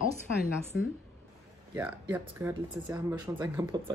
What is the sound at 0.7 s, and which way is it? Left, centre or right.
Speech, left.